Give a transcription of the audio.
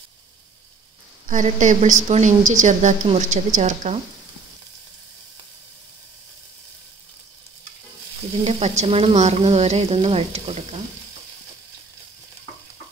1/2 table spoon ഇഞ്ചി ചെറുതാക്കി മുറിച്ചത് ചേർക്കാം. ഇതിന്റെ പച്ചമണം മാറുന്നതുവരെ ഇതൊന്ന് വഴറ്റി കൊടുക്കാം.